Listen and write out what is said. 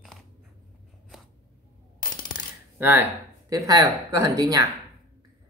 Rồi, tiếp theo có hình chữ nhật.